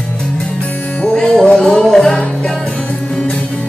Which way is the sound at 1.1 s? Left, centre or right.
Centre.